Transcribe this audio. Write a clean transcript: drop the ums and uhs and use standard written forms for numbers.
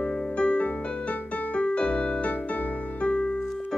(no speech)